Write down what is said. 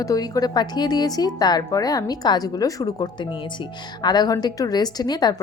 তৈরি করে পাঠিয়ে দিয়েছি। তারপরে আমি কাজগুলো শুরু করতে নিয়েছি। আধা ঘন্টা একটু রেস্ট নিয়ে তারপর।